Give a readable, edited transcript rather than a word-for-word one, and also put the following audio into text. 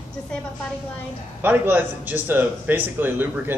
To say about BodyGlide? BodyGlide's just a basically lubricant.